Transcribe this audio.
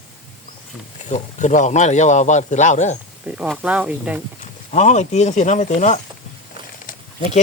คือว่าออกน้อยหรืออย่าว่าซื้อเหล้าเด้อ ไปออกเล่าอีกได้ เอาไอ้ตีจังซี่เนาะไม่ตีเนาะ ไม่เก.